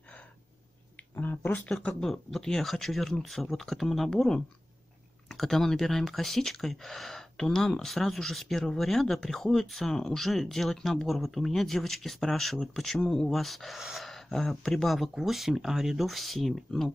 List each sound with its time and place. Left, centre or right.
1.1 s speech: left
1.7 s speech: centre